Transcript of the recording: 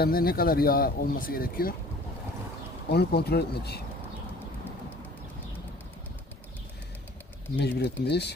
Ne kadar yağ olması gerekiyor? Onu kontrol etmek mecburiyetindeyiz.